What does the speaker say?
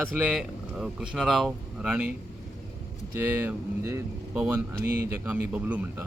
असले कृष्णराव राणे जे म्हणजे पवन आनी जेका आमी बबलू म्हणटा.